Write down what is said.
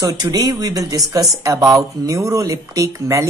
So today we will discuss about neuroleptic.